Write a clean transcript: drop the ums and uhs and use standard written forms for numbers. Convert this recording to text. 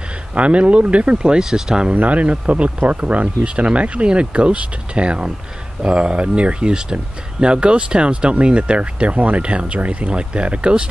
I'm in a little different place this time. I'm not in a public park around Houston. I'm actually in a ghost town near Houston. Now, ghost towns don't mean that they're haunted towns or anything like that. A ghost